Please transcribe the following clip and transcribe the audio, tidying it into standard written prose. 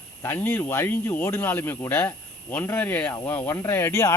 தண்ணீர் வழிஞ்சு ஓடினாலுமே கூட 1.5 அடி.